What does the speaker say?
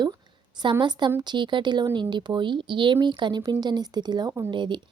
సమస్తం చీకటిలో నిండిపోయి ఏమీ కనిపించని స్థితిలో ఉండేది.